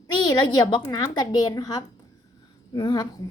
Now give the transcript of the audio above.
นี่เราเหยียบบล็อกน้ำกระเด็นครับ นะครับผม